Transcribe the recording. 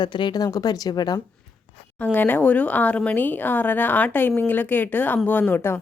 ഓരോരുത്തരായിട്ട് നമുക്ക് പരിചയപ്പെടാം. അങ്ങനെ ഒരു 6 മണി 6:30 ആ ടൈമിങ്ങിലൊക്കെ ആയിട്ട് അമ്പു വന്നു കേട്ടോ.